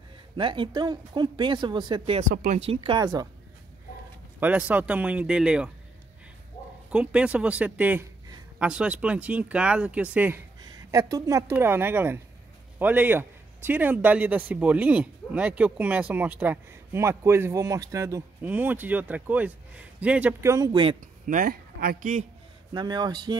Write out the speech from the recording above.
né? Então compensa você ter essa plantinha em casa, ó. Olha só o tamanho dele aí, ó. Compensa você ter as suas plantinhas em casa, que você... É tudo natural, né, galera? Olha aí, ó. Tirando dali da cebolinha, né? Que eu começo a mostrar uma coisa e vou mostrando um monte de outra coisa. Gente, é porque eu não aguento, né? Aqui na minha hortinha.